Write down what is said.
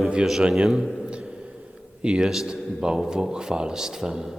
Wierzeniem i jest bałwochwalstwem.